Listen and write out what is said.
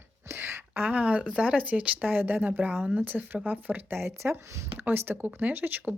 А зараз я читаю Дена Брауна "Цифрова фортеця". Ось таку книжечку.